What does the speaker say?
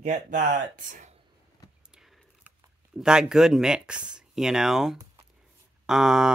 Get that good mix, you know?